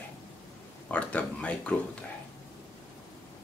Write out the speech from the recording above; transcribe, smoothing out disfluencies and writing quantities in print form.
और तब माइक्रो होता है।